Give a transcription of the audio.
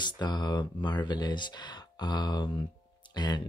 Marvelous. And